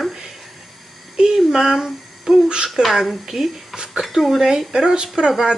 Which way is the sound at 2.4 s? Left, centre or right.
Right.